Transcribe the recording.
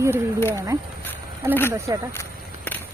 ഈ ഒരു വീഡിയോ ആണ് അല്ലേ സന്തോഷ് ചേട്ടാ?